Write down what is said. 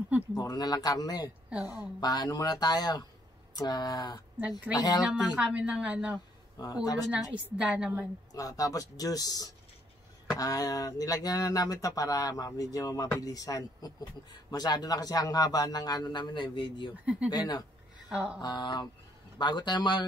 Puro na lang karne. Oo. Paano muna tayo? Nag-crave naman kami ng ano, ulo ng isda naman. Tapos juice. Nilagyan na namin to para medyo mabilisan. Masyado na kasi ang haba ng ano namin na video. Pero, Oo. Bago tayo.